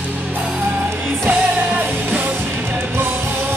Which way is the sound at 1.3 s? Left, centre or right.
Right.